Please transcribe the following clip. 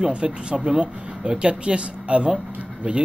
En fait tout simplement 4 pièces avant. Vous voyez,